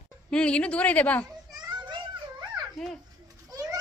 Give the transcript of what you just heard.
ಇನ್ನೂ ದೂರ ಇದೆ, ಬಾ.